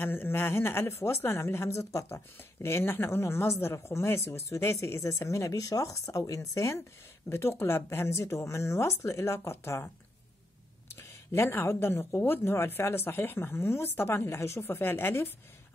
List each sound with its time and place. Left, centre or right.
0.0 s a woman's voice: left
10.9 s a woman's voice: left